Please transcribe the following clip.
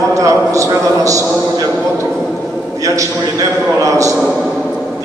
Ljepota uzvela na svoju ljepotu, vječnu i neprolaznu.